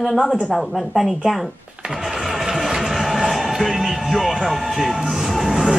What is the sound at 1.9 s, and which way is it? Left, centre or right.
Music, centre.